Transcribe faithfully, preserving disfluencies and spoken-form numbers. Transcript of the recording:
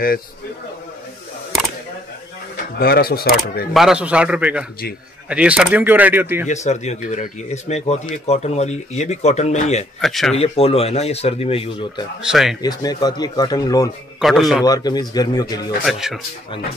है बारह सौ साठ रुपए का। बारह सौ साठ रुपए का। जी। अच्छा, ये सर्दियों की वैरायटी होती है? ये सर्दियों की वैरायटी है। इसमें एक होती है कॉटन वाली, ये भी कॉटन में ही है। अच्छा। तो ये पोलो है ना, ये सर्दी में यूज होता है। सही। इसमें एक आती है cotton lawn, cotton lawn। Salwar कमीज गर्मियों के लिए होता है। अच्छा। हाँ जी।